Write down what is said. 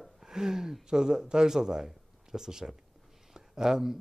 So those are they, just the seven.